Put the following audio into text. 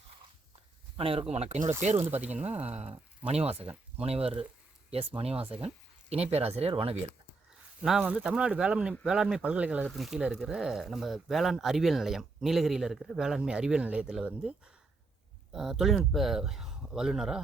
அனைவருக்கும் வணக்கம். என்னோடய பேர் வந்து பார்த்திங்கன்னா மணிவாசகன், முனைவர் எஸ் மணிவாசகன், இணைப்பேராசிரியர், வனவியல். நான் வந்து தமிழ்நாடு வேளாண்மை பல்கலைக்கழகத்தின் கீழே இருக்கிற நம்ம வேளாண் அறிவியல் நிலையம், நீலகிரியில் இருக்கிற வேளாண்மை அறிவியல் நிலையத்தில் வந்து தொழில்நுட்ப வல்லுநராக.